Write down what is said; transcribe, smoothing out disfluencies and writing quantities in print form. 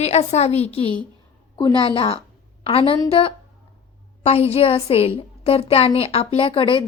असावी की कुणाला आनंद पाहिजे असेल तर त्याने आपल्याकडे.